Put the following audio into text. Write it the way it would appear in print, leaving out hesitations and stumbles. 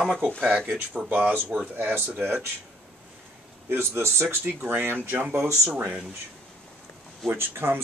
Economical package for Bosworth AcidEtch is the 60-gram jumbo syringe, which comes